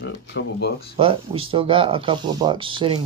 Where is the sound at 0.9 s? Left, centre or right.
Centre.